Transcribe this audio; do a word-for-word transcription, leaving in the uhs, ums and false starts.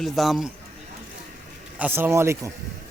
দাম। আসসালামু আলাইকুম।